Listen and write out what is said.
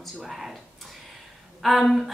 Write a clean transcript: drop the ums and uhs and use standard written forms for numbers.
To her head.